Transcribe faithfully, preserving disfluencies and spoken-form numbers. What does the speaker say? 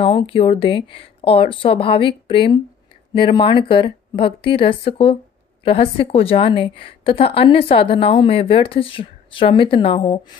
की ओर दें और स्वाभाविक प्रेम निर्माण कर भक्ति रस को रहस्य को जाने तथा अन्य साधनाओं में व्यर्थ श्रमित न हो।